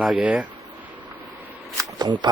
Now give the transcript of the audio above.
하게 동파.